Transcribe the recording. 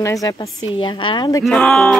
Nós vai passear daqui a